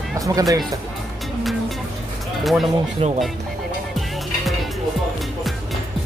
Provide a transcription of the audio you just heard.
Mas maganda yung isa. Yung una mong sinukat.